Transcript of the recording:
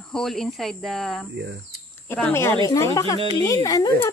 Hole inside the Yeah. Ito may-ari. Napaka-clean, ano,